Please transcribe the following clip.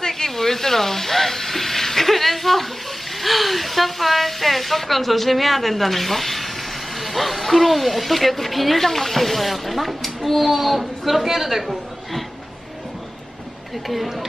색이 물들어. 그래서 샴푸할 때 조금 조심해야 된다는 거. 그럼 어떻게 그 비닐 장갑 끼고 해야 되나? 오, 그렇게 해도 되고. 되게.